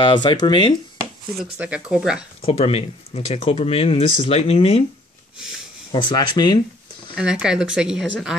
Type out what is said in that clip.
Viper Mane. He looks like a cobra. Cobra Mane. Okay, Cobra Mane. And this is Lightning Mane. Or Flash Mane. And that guy looks like he has an